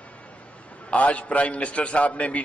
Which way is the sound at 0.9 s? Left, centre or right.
Left.